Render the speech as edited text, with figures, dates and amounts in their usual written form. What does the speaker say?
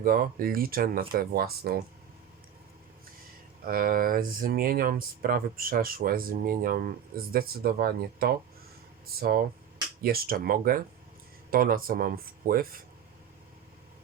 Liczę na tę własną. Zmieniam sprawy przeszłe, zmieniam zdecydowanie to, co jeszcze mogę, to, na co mam wpływ.